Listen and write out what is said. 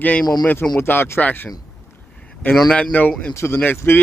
Gain momentum without traction. And on that note, until the next video.